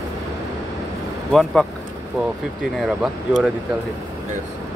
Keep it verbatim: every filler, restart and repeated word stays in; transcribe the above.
One pack for fifty naira ba? You already tell him. Yes.